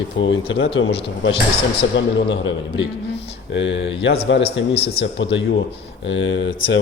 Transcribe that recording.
По інтернету ви можете побачити 72 мільйона гривень в рік. Я з вересня місяця подаю це.